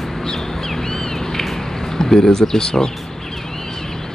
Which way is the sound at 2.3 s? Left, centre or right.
Centre.